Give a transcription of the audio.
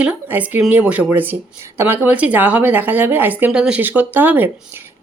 Ice cream নিয়ে বসে পড়েছি। তা মাকে বলছি যা হবে দেখা যাবে, আইসক্রিমটা তো শেষ করতে হবে।